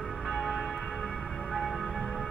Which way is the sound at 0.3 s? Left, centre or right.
Centre.